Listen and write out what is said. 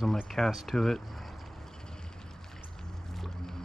I'm going to cast to it.